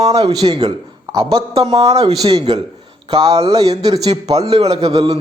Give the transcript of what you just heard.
விஷயங்கள், அபத்தமான விஷயங்கள், காலைல எந்திரிச்சு பல்லு விளக்குறதுலேருந்து.